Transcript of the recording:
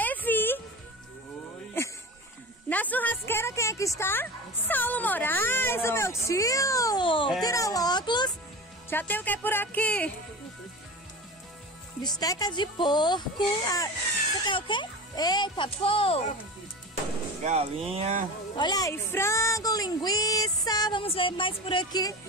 Levi. Oi. Na churrasqueira quem é que está? Saulo Moraes, o meu tio. É. Tira o óculos. Já tem o que por aqui? Bisteca de porco. Ah, você quer o quê? Eita, pô! Galinha. Olha aí, frango, linguiça. Vamos ver mais por aqui.